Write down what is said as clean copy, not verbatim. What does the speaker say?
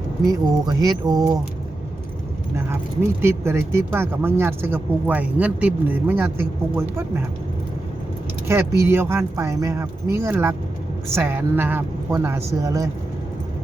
มีโอก็เฮ็ดโอนะครับ มีทิปก็ได้ทิปมาก็มายัดใส่กระปุกไว้ เงินทิปนี่มายัดใส่กระปุกไว้เบิดนะครับ แค่ปีเดียวผ่านไปไหมครับ มีเงินหลักแสนนะครับ บ่น่าเชื่อเลย